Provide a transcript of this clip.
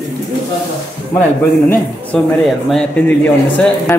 मलाई हेल्प गरिदिनु ने। सो मेरो हेल्पमा तेन्जिङ आउनुहुँदैछ।